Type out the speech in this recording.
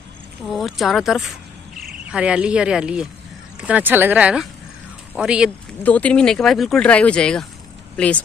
और चारों तरफ हरियाली ही हरियाली है, कितना अच्छा लग रहा है ना। और ये 2-3 महीने के बाद बिल्कुल ड्राई हो जाएगा प्लेस।